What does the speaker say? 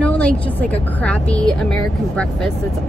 Like just like a crappy American breakfast that's